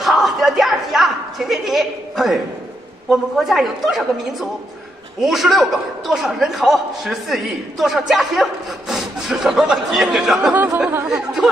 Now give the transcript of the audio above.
好，第二题啊，请听题。嘿，我们国家有多少个民族？ 56个。多少人口？ 14亿。多少家庭？是什么问题啊？这是。多。